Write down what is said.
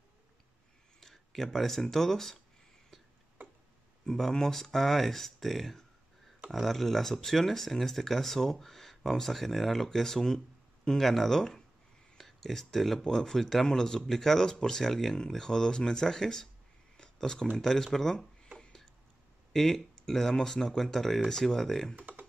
Aquí aparecen todos. Vamos a darle las opciones. En este caso vamos a generar lo que es un ganador. Filtramos los duplicados por si alguien dejó dos mensajes, dos comentarios, perdón. Y le damos una cuenta regresiva de